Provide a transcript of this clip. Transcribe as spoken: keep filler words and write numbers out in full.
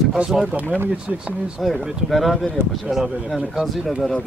Asfaltlamaya mı geçeceksiniz? Hayır, Beton beraber yapacağız. Beraber yapacaksınız. Yani kazıyla beraber.